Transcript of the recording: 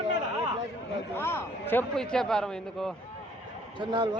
చెప్పు, ఇచ్చే పారం ఎందుకు? 4.